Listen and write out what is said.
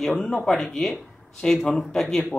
অন্য পারে গিয়ে সেই ধনুকটা গিয়ে।